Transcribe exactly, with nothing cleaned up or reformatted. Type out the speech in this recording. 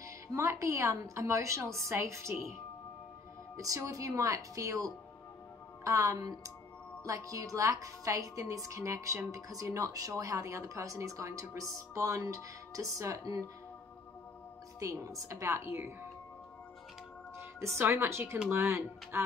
It might be um, emotional safety. The two of you might feel um, like you lack faith in this connection because you're not sure how the other person is going to respond to certain things about you. There's so much you can learn. Um,